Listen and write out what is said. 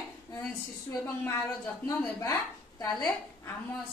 ଶିଶୁ ଏବଂ ମାର ଯତ୍ନ ନେବା, ତାହେଲେ ଆମ।